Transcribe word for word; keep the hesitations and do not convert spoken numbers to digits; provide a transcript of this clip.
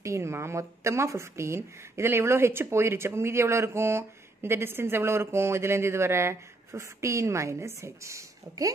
ஃபிஃப்டீன்மா மொத்தமாக ஃபிஃப்டீன். இதில் எவ்வளோ ஹெச் போயிருச்சு, அப்போ மீதி எவ்வளோ இருக்கும்? இந்த டிஸ்டன்ஸ் எவ்வளோ இருக்கும்? இதுலேருந்து இது வர fifteen minus H. Okay.